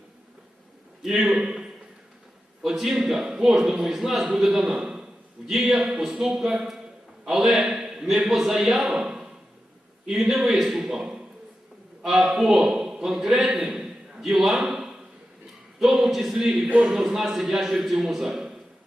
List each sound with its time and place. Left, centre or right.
1.0 s a man's voice: centre
2.6 s a man's voice: centre
4.7 s a sound: centre
5.5 s speech: centre
5.7 s a man's voice: centre
12.0 s a man's voice: centre
16.6 s a man's voice: right
16.9 s a man's voice: centre